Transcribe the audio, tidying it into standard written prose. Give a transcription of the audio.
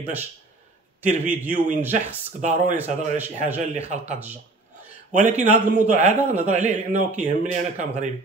باش دير فيديو وينجح خصك ضروري تهضر على شي حاجة اللي خلقت ضجه. ولكن هذا الموضوع هذا نهضر عليه لأنه كيهمني أنا كمغربي.